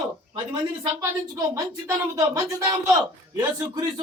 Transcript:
10 మందిని సంపాదించుకో మంచితనంతో, మంచితనంతో. యేసు క్రీస్తు.